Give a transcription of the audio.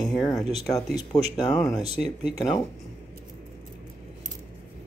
Here, I just got these pushed down and I see it peeking out.